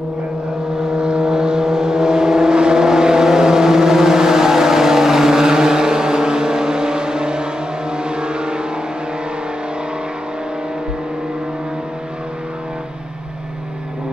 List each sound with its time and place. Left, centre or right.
0.8 s vehicle: right